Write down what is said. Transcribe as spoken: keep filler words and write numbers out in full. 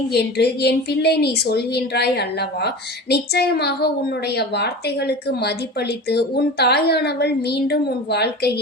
என்று என் பிள்ளை நீ சொல்கின்றாய் அல்லவா? நிச்சயமாக உன்னுடைய வார்த்தைகளுக்கு மதிப்பளித்து உன் தாயானவள் மீண்டும் உன் வாழ்க்கையில்.